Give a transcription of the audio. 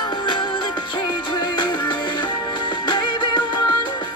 Out of the cage where you live. Maybe one.